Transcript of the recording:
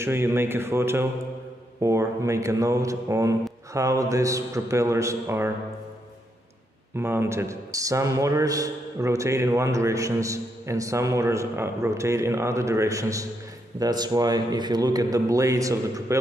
Sure you make a photo or make a note on how these propellers are mounted. Some motors rotate in one directions and some motors rotate in other directions. That's why if you look at the blades of the propeller,